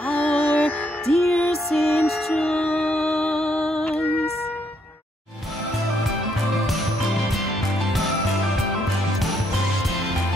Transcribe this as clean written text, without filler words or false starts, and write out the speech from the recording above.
Our dear St. John's.